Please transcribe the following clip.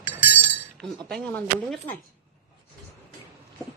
Apay nga mandulingit ngay.